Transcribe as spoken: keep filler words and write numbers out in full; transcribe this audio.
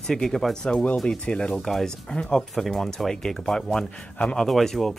Two gigabytes though will be too little, guys. Opt for the one to eight gigabyte one. Um, otherwise you will